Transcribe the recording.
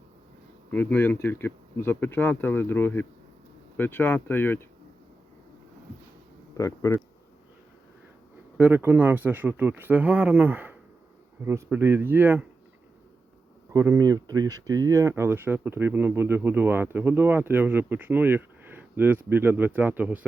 Один тільки запечатали, другий печатають. Так, переконався, що тут все гарно. Розплід є. Кормів трішки є, але ще потрібно буде годувати. Годувати я вже почну їх десь біля 20